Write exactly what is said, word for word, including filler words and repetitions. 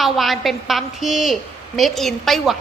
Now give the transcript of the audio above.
าวานเป็นปั๊มที่ made in ไต้หวัน